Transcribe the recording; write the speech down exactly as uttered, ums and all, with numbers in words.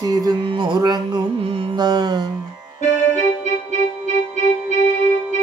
ഇരുന്നുറങ്ങുന്ന.